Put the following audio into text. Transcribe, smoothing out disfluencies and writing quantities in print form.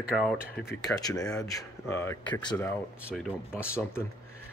Out if you catch an edge, it kicks it out so you don't bust something.